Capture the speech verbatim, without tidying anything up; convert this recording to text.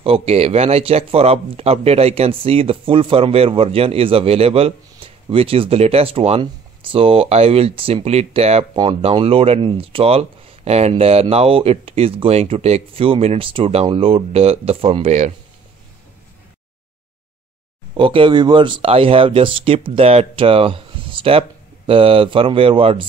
Okay, when I check for up update, I can see the full firmware version is available, which is the latest one. So I will simply tap on download and install, and uh, now it is going to take few minutes to download uh, the firmware. Okay viewers, I have just skipped that uh, step. The firmware was